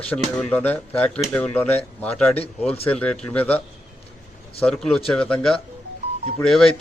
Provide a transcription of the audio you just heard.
లెవెల్లోనే, factory లెవెల్లోనే మాట్లాడి wholesale రేట్ల మీద సరుకులు వచ్చే విధంగా ఇప్పుడు ఏవైతే.